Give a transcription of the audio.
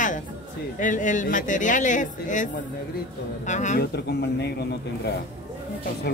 Sí. El material es como el negrito, ¿verdad? Ajá. Y otro como el negro no tendrá.